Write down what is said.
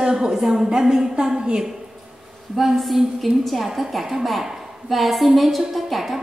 Hội dòng Đa Minh Tam Hiệp. Vâng, xin kính chào tất cả các bạn và xin mến chúc tất cả các